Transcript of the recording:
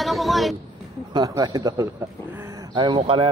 Mga idol. Ay, mukha na.